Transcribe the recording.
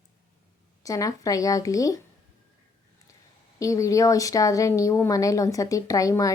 ಚೆನ್ನಾಗಿ ಫ್ರೈ ಆಗಲಿ. ಈ ವಿಡಿಯೋ ಇಷ್ಟ ಆದರೆ ನೀವು ಮನೇಲಿ ಒಂದು ಸತಿ ಟ್ರೈ ಮಾಡಿ.